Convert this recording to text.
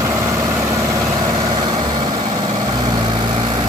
(no speech)